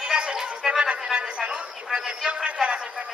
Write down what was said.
En el Sistema Nacional de Salud y protección frente a las enfermedades.